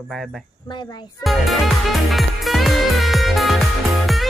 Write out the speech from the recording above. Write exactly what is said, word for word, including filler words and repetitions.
Bye bye. Bye bye.